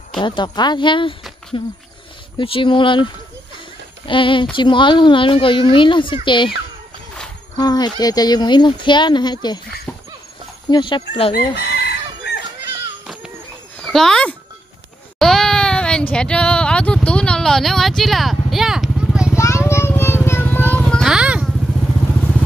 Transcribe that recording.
Cho tao cá thế. Chú chỉ mua là chỉ mua luôn là luôn có dùng mỹ là sẽ chè. Ha hay chè cho dùng mỹ là thế này hay chè. Nhớ sắp lại. Đó. Mình sẽ cho ở tu tu nó lò nếu quá chỉ là ya. Hả?